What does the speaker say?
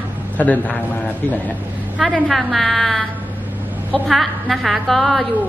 ถ้าเดินทางมาที่ไหนฮะ ถ้าเดินทางมา พบพระนะคะ ก็อยู่